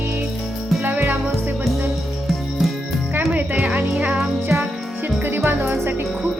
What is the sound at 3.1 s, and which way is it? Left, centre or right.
Music, right.